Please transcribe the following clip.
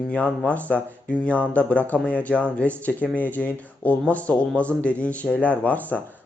Dünyan varsa, dünyanda bırakamayacağın, rest çekemeyeceğin, olmazsa olmazım dediğin şeyler varsa.